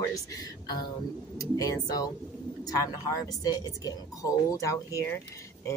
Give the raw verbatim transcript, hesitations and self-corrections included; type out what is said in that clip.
Um, and so time to harvest it. It's getting cold out here.